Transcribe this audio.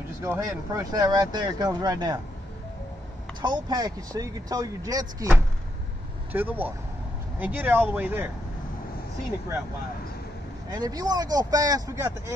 Just go ahead and push that right there. It comes right down. Tow package so you can tow your jet ski to the water and get it all the way there, scenic route wise. And if you want to go fast, we got the